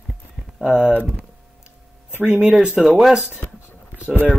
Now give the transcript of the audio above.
3 meters to the west. So there.